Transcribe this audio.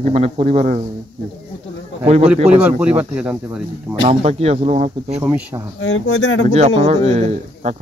কি মানে পরিবারের কি? পরিবার থেকে জানতে পারি। নামটা কি আসলে ওনার? সমীর সাহা। কি আপনারা কাকা?